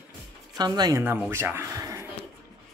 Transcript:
散々やな、もぐしゃ。